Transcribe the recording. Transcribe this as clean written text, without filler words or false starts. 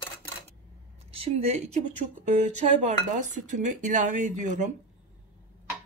Şimdi 2,5 çay bardağı sütümü ilave ediyorum.